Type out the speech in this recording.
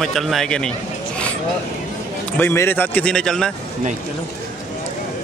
में चलना है कि नहीं भाई? मेरे साथ किसी ने चलना है? नहीं। चलो।